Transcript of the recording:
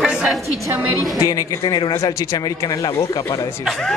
Salchicha americana. Tiene que tener una salchicha americana en la boca para decirse.